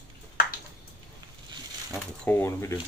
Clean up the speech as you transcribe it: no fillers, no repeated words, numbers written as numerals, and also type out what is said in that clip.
Nó phải khô nó mới được.